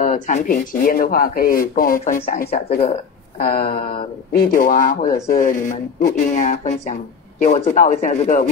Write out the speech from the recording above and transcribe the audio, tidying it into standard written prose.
产品体验的话，可以跟我们分享一下这个video 啊，或者是你们录音啊，分享给我知道一下这个。